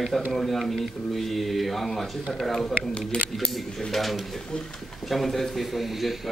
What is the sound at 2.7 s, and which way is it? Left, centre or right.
Speech, left.